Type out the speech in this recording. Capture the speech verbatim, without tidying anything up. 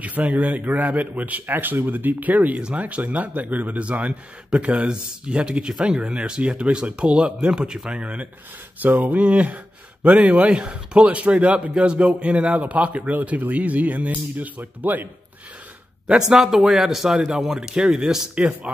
Your finger in it, grab it, which actually with a deep carry is not actually not that great of a design because you have to get your finger in there. So you have to basically pull up, then put your finger in it. So, yeah. But anyway, pull it straight up. It does go in and out of the pocket relatively easy, and then you just flick the blade. That's not the way I decided I wanted to carry this if